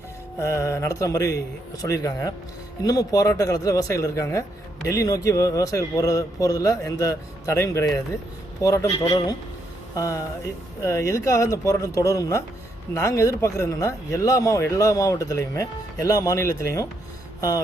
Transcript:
நடத்துகிற மாதிரி சொல்லியிருக்காங்க. இன்னமும் போராட்ட காலத்தில் விவசாயிகள் இருக்காங்க. டெல்லி நோக்கி விவசாயிகள் போகிறதுல எந்த தடையும் கிடையாது. போராட்டம் தொடரும். எதுக்காக இந்த போராட்டம் தொடரும்னா, நாங்கள் எதிர்பார்க்குறது என்னென்னா, எல்லா மாவட்டத்துலேயுமே எல்லா மாநிலத்திலையும்.